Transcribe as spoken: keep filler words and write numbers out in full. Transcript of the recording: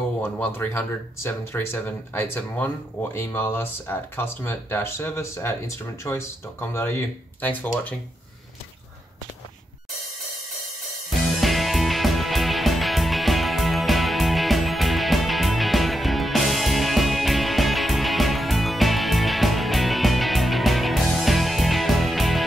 Call on one three hundred seven three seven eight seven one or email us at customer dash service at instrument choice dot com dot a u. Thanks for watching.